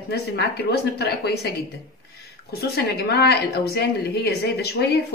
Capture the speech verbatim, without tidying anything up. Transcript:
هتنزل معاك الوزن بطريقة كويسة جدا، خصوصا يا جماعة الأوزان اللي هي زايدة شوية.